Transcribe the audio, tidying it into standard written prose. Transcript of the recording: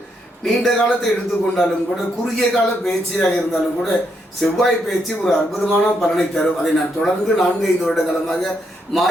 நீண்ட காலத்தை எடுத்துக்கொண்டாலும் கூட, குறுகிய கால பயிற்சியாக இருந்தாலும் கூட செவ்வாய் பயிற்சி ஒரு அற்புதமான பலனை தரும். அதை நான் தொடர்ந்து 4-5 வருட காலமாக.